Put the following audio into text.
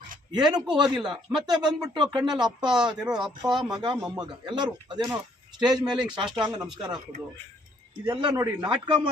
ಏನಕ್ಕೂ ಓದಿಲ್ಲ. ಮತ್ತೆ ಬಂದ್ಬಿಟ್ಟು ಕಣ್ಣಲ್ಲಿ ಅಪ್ಪ, ಅದೇನೋ ಅಪ್ಪ, ಮಗ, ಮೊಮ್ಮಗ ಎಲ್ಲರೂ ಅದೇನೋ ಸ್ಟೇಜ್ ಮೇಲೆ ಹಿಂಗೆ ಸಾಷ್ಟಾಂಗ ನಮಸ್ಕಾರ ಹಾಕೋದು, ಇದೆಲ್ಲ ನೋಡಿ ನಾಟಕ.